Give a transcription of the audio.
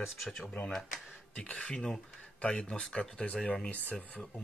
Wesprzeć obronę Tikhwinu. Ta jednostka tutaj zajęła miejsce w